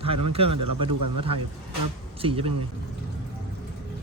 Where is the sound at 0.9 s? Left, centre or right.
Right.